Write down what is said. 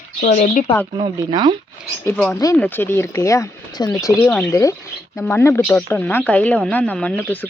So அதை எப்படி பார்க்கணும் அப்படின்னா, இப்போ வந்து இந்த செடி இருக்கு இல்லையா, ஸோ இந்த செடியை வந்து இந்த மண் இப்படி தொட்டோம்னா கையில் வந்து அந்த மண் பிசு.